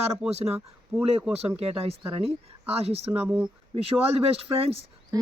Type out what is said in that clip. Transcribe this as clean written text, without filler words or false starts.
పోసిన పూలే కోసం కేటాయిస్తారని ఆశిస్తున్నాము. Wish all the best friends.